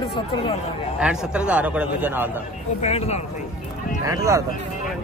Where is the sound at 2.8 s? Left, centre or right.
Left.